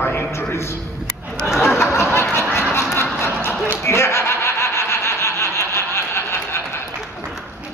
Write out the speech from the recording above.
My injuries.